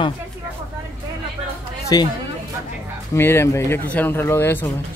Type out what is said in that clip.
Sí. Miren, ve, yo quisiera un reloj de eso, ve.